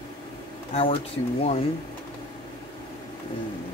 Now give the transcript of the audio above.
Hour to 1. And